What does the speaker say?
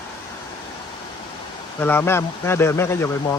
เวลาแม่เดินแม่ก็อย่าไปมอง